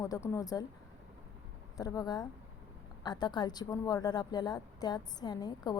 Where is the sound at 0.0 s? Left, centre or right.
Centre.